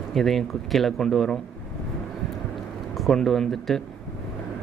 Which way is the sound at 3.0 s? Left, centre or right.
Centre.